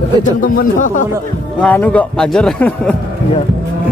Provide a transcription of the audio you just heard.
Kenceng temen. Nganu kok panjer. Iya.